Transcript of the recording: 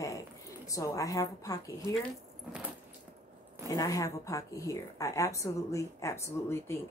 Bag. So I have a pocket here and I have a pocket here. I absolutely, absolutely think